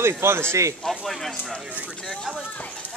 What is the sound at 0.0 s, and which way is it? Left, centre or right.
Speech, right.